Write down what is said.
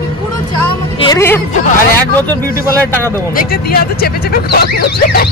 পুরো যা আমাদের আর এক বছর বিউটি পার্লারের টাকা দেবো না। দেখতে দিয়া তো চেপে চেপে।